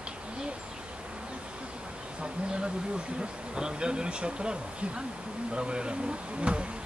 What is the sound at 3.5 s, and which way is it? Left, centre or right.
Speech, right.